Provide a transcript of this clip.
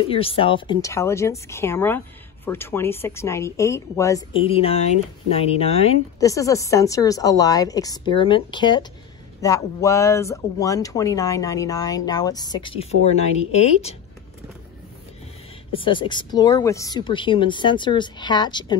Yourself intelligence camera for $26.98, was $89.99. This is a Sensors Alive experiment kit that was $129.99. Now it's $64.98. It says explore with superhuman sensors, hatch and